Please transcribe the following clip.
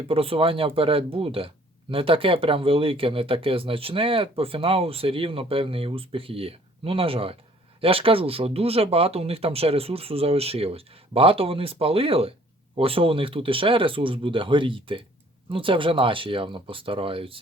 Просування вперед буде. Не таке прям велике, не таке значне, по фіналу все рівно певний успіх є. Ну, на жаль. Я ж кажу, що дуже багато у них там ще ресурсу залишилось. Багато вони спалили. Ось у них тут іще ресурс буде горіти. Ну, це вже наші явно постараються.